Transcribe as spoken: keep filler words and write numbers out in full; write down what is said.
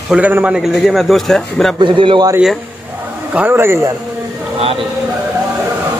होलिका दहन मारने के लिए। देखिए मेरा दोस्त है, मेरा पीछे लोग आ रही है। कहाँ रह गई यार? आ रही।